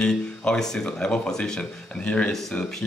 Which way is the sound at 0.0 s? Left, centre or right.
Centre.